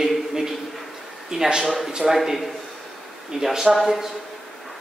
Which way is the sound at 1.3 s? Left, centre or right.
Centre.